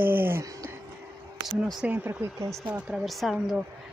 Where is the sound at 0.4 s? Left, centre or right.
Right.